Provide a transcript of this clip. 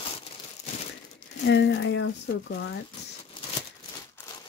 And I also got